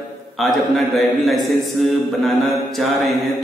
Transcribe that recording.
आज अपना driving licence बनाना चाह रहे हैं।